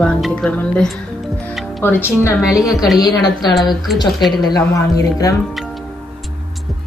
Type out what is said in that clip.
வாங்கியிருக்கிறோம். வந்து ஒரு சின்ன மளிகை கடையே நடத்துகிற அளவுக்கு சாக்லேட்டுகள் எல்லாம் வாங்கியிருக்கிறோம்.